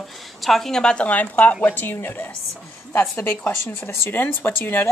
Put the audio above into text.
Talking about the line plot, what do you notice? That's the big question for the students. What do you notice?